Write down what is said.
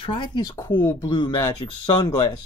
Try these cool blue magic sunglasses.